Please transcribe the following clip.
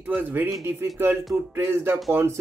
It was very difficult to trace the concept.